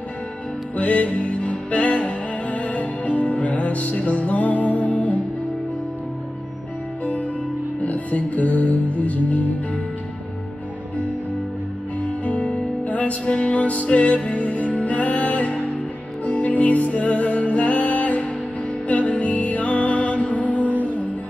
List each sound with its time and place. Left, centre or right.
0.7 s music: left
7.8 s music: left
12.0 s music: left